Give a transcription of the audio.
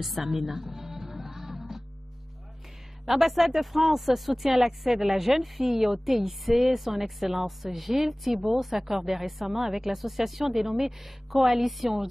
Samena. L'ambassade de France soutient l'accès de la jeune fille au TIC. Son Excellence Gilles Thibault s'accordait récemment avec l'association dénommée Coalition.